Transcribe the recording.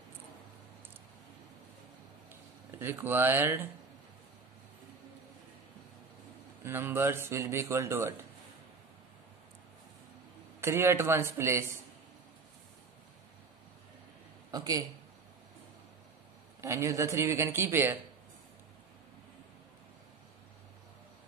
Required numbers will be equal to what? 3 at ones place. Okay, and use the 3 we can keep here.